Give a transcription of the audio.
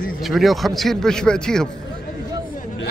58 باش بعتيهم.